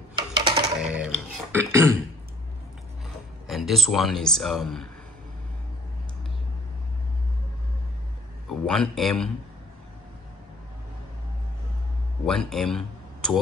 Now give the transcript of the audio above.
And this one is 1M 1M.